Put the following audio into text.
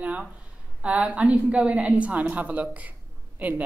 Now. And you can go in at any time and have a look in there.